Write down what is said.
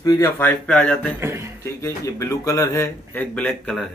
Xperia 5 पे आ जाते हैं, ठीक है। ये ब्लू कलर है, एक ब्लैक कलर है।